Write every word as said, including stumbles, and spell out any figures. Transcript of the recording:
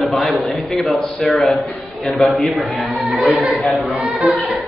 The Bible anything about Sarah and about Abraham and the way that they had their own courtship.